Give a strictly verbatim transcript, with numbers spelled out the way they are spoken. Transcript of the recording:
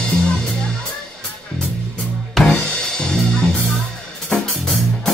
(no speech)